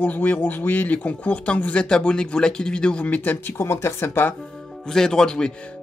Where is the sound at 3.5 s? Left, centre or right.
Left.